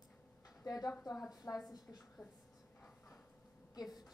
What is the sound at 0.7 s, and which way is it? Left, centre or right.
Speech, left.